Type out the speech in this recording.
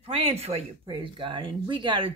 Praying for you, praise God. And we got to